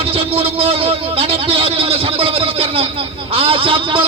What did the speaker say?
വർഷം കൂടുമ്പോൾ നടപ്പിലാക്കുന്ന ശമ്പള പരിഷ്കരണം, ആ ശമ്പള.